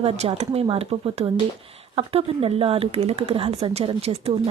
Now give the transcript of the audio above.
వారి జాతకమే మారిపోతుంది. అక్టోబర్ నెలలో 6 కీలక గ్రహాలు సంచారం చేస్తూ ఉన్నాయి.